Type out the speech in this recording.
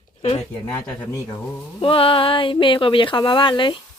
ได้เถียงหน้าเจ้าชำนี่ก็โอ้ ว้ายแม่ข่อยบ่อยากเข้ามาบ้านเลย